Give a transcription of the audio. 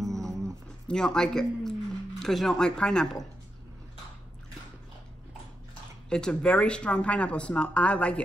You don't like it because you don't like pineapple. It's a very strong pineapple smell. I like it.